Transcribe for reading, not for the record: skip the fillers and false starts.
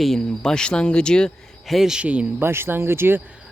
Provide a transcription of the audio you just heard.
Başlangıcı, her şeyin başlangıcı.